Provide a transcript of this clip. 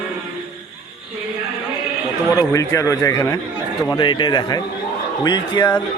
কত বড় wheel chair রয়েছে এখানে, তোমাদের এটাই দেখায় হুইল চেয়ার।